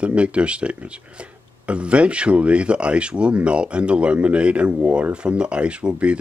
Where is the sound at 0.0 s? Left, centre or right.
Right.